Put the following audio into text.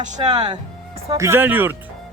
Aşağı. Güzel yurt.